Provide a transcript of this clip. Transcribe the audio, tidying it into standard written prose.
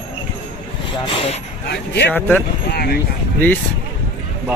76 20.